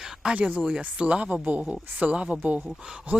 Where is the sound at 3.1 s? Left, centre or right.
Right.